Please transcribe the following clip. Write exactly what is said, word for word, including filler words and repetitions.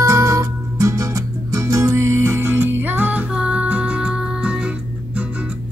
Where your heart.